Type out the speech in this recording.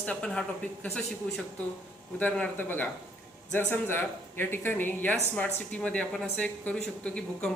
आपण हा टॉपिक कसं शिकवू शकतो? उदाहरणार्थ बघा, जर समजा या ठिकाणी या स्मार्ट सिटीमध्ये आपण असं एक करू शकतो की भूकंप.